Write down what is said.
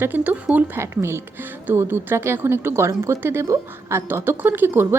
কিন্তু full fat milk. তো দুধটাকে এখন একটু গরম করতে দেবো, আর ততক্ষণ কি করব,